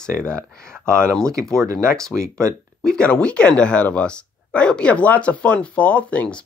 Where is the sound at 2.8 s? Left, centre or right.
Centre.